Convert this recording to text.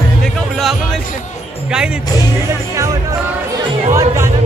देखो व्लॉग में गाइस इतनी भीड़ है, क्या होता है, बहुत ज़्यादा।